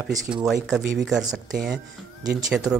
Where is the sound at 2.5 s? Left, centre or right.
Centre.